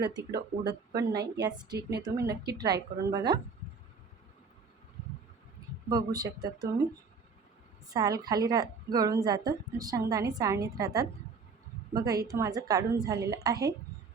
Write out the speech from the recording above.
तिकडं उडत पण नाही. या ट्रिकने तुम्ही नक्की ट्राय करून बघा. बघू शकता तुम्ही, साल खाली गळून जातं आणि शेंगदाणे चाळणीत राहतात. बघा, इथं माझं काढून झालेलं आहे.